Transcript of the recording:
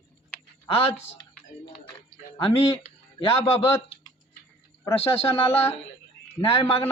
आज आम्ही याबाबत प्रशासनाला न्याय मागणार.